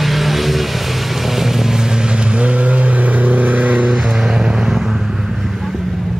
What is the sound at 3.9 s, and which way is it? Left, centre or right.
Vehicle, centre.